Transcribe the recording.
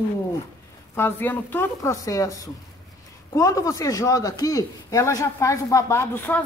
Fazendo todo o processo. Quando você joga aqui, ela já faz o babado sozinha.